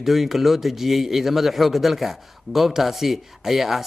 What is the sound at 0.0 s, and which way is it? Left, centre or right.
Speech, centre.